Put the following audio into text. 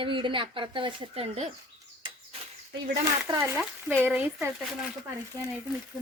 വീടിന് അപ്പുറത്തെ വശത്തുണ്ട്. അപ്പൊ ഇവിടെ മാത്രമല്ല, വേറെയും സ്ഥലത്തൊക്കെ നമുക്ക് പറിക്കാനായിട്ട് നിൽക്കുന്നു.